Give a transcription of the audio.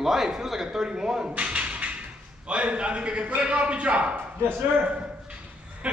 Light, it feels like a 31. Oye, que tú eres pichar. Yes, sir.